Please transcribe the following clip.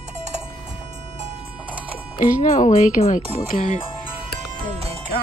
There's no way you can like look at it. Oh my god.